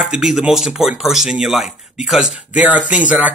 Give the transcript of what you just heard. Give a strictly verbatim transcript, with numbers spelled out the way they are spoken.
To be the most important person in your life, because there are things that I